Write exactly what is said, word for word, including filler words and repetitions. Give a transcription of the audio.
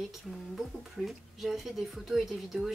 Qui m'ont beaucoup plu. J'avais fait des photos et des vidéos.